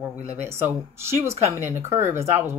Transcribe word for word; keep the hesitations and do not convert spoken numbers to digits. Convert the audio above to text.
Where we live at. So she was coming in the curve as I was.